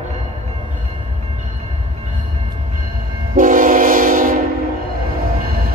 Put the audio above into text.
(no speech)